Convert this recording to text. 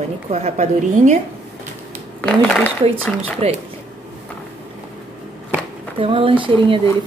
Com a rapadurinha e uns biscoitinhos pra ele. Então a lancheirinha dele